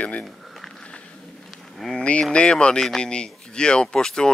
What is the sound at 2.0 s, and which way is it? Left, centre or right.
Speech, left.